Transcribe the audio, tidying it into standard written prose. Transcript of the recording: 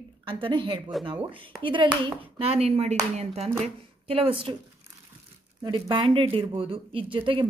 ಅಂತಲೇ ಹೇಳ್ಬೋದು ನಾವು. ಇದರಲ್ಲಿ ನಾನೇನು ಮಾಡಿದ್ದೀನಿ ಅಂತ ಅಂದರೆ ಕೆಲವಷ್ಟು ನೋಡಿ ಬ್ಯಾಂಡೆಡ್ ಇರ್ಬೋದು, ಇದ್ರ ಜೊತೆಗೆ.